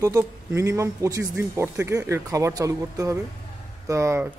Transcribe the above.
অন্তত মিনিমাম 25 দিন পর থেকে এর খাবার চালু করতে হবে। তা।